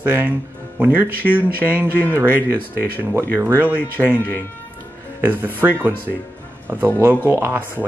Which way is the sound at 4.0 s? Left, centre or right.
Centre.